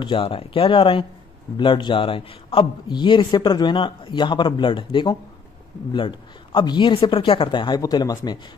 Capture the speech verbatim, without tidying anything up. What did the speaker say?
जा रहा है। क्या जा रहा है? ब्लड जा रहा है। अब ये रिसेप्टर जो है ना, यहाँ पर ब्लड देखो, ब्लड। अब ये रिसेप्टर क्या करता है हाइपोथैलेमस में?